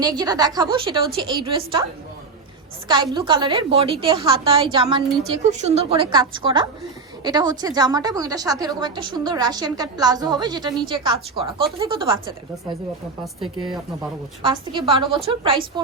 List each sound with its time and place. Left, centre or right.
0.0 s a woman's voice: centre
2.8 s a woman's voice: centre